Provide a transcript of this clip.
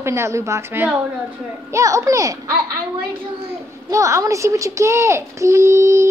Open that loot box, man. No, no, Trent. Yeah, open it. I wait till it. No, I want to see what you get. Please.